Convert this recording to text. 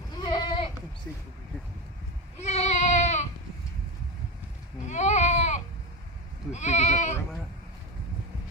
I'm safe over here. Maybe. Until he figures out where I'm at.